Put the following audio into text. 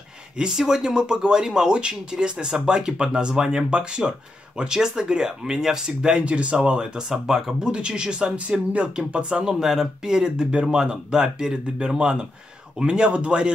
И сегодня мы поговорим о очень интересной собаке под названием Боксер. Вот честно говоря, меня всегда интересовала эта собака. Будучи еще совсем мелким пацаном, наверное, перед доберманом. Да, перед доберманом. У меня во дворе